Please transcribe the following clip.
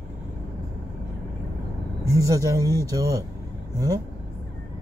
윤 사장이 어?